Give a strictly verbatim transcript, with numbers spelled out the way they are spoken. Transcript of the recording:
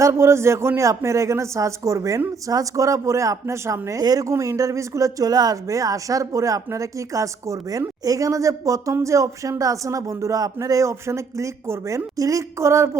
তারপরে যখনই আপনারা এখানে সার্চ করবেন, সার্চ করার পরে আপনার সামনে এরকম ইন্টারফেস গুলো চলে আসবে। আসার পরে আপনারা কি কাজ করবেন, এখানে যে প্রথম যে অপশনটা আছে না বন্ধুরা, আপনারা এই অপশনে ক্লিক করবেন। ক্লিক করার পর।